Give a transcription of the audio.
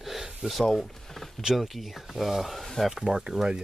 This old junky aftermarket radio.